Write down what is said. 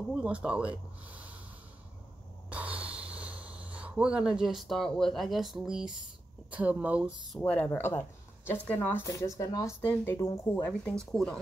Who we gonna start with? We're gonna just start with, I guess, least to most, whatever. Okay. Jessica and Austin. Jessica and Austin, they doing cool. Everything's cool. The